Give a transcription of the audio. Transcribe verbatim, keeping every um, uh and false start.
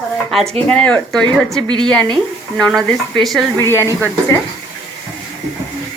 আজকে এখানে তৈরি হচ্ছে বিরিয়ানি, ননদের স্পেশাল বিরিয়ানি করছে।